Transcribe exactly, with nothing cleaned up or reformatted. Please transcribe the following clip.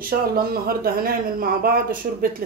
ان شاء الله النهارده هنعمل مع بعض شوربة.